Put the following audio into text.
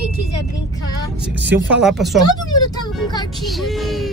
Quem quiser brincar. Se eu falar pra sua... Todo mundo tava com cartinha.